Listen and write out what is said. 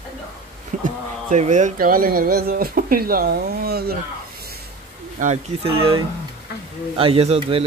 Se ve el cabal en el hueso. Ay, la madre. Aquí se dio ahí. Ay, eso duele.